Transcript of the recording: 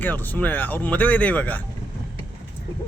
ಅವರು ಸುಮ್ಮನೆ ಅವ್ರ ಮದುವೆ ಇದೆ ಇವಾಗ.